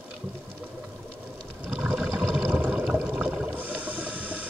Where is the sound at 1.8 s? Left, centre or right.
Centre.